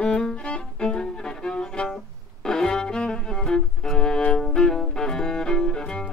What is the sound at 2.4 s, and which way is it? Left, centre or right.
Cello, centre.